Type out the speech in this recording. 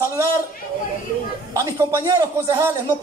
Saludar a mis compañeros concejales. No.